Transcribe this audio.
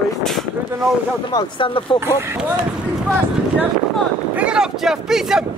Through the nose, out the mouth. Stand the fuck up. I want it to be faster, Jeff. Come on. Pick it up, Jeff. Beat him.